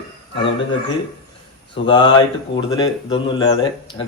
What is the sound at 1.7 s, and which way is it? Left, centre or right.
Speech, centre.